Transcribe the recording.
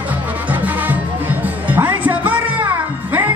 ¡Ay, chaparra!